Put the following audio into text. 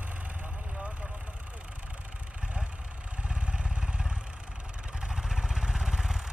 Sabar ya, sabar.